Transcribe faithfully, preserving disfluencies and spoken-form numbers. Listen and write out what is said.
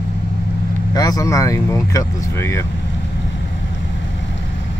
Guys, I'm not even gonna cut this video.